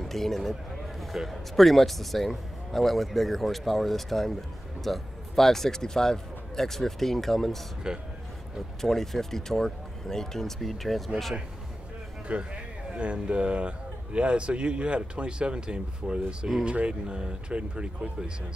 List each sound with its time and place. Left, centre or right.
0.0 s a man's voice: centre
7.8 s speech: centre
8.8 s a man's voice: centre
12.3 s speech: right